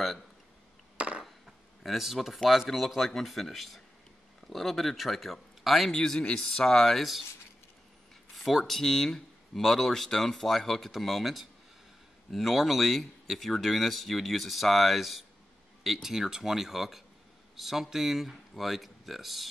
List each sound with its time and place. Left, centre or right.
0.9 s a sound: right
1.2 s speech: centre
7.0 s speech: centre
8.4 s speech: centre